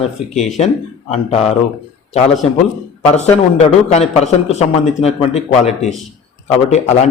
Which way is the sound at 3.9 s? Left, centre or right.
Left.